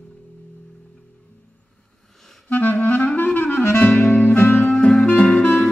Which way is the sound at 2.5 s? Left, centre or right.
Left.